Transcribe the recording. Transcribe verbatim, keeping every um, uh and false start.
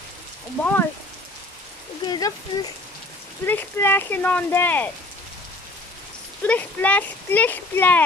Oh boy. Look at the splish, splish splashing on that. Splish splash, splish splash.